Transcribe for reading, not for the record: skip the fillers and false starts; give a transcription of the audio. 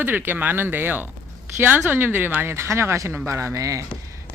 보여드릴 게 많은데요. 귀한 손님들이 많이 다녀가시는 바람에.